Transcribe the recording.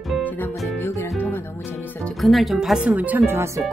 지난번에 미옥이랑 통화 너무 재밌었죠. 그날 좀 봤으면 참 좋았을.